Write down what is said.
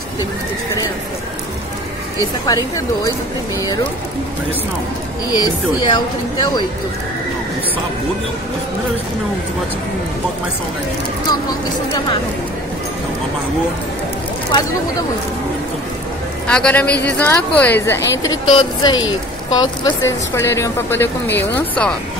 Tem muita diferença. Esse é 42, o primeiro. Mas esse não. E esse 38. É o 38. Não, o sabor deu. A primeira vez que comi um chocolate com um toque mais salgadinho. Não, tô falando questão de amargo. Não, o amargor quase não muda muito. Agora me diz uma coisa, entre todos aí, qual que vocês escolheriam pra poder comer? Um só.